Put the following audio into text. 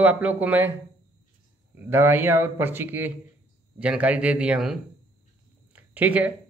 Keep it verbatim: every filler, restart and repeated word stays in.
तो आप लोग को मैं दवाइयाँ और पर्ची की जानकारी दे दिया हूँ, ठीक है।